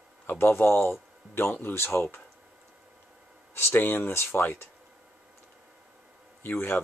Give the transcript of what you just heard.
Above all, don't lose hope. Stay in this fight. You have